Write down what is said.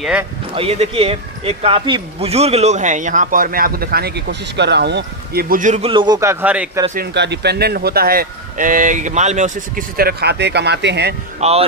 है। और ये देखिए, एक काफ़ी बुजुर्ग लोग हैं यहाँ पर, मैं आपको दिखाने की कोशिश कर रहा हूँ। ये बुजुर्ग लोगों का घर एक तरह से उनका डिपेंडेंट होता है माल में, उसी से किसी तरह खाते कमाते हैं। और।